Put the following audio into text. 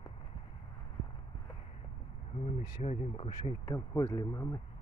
Вон еще один кушает там возле мамы.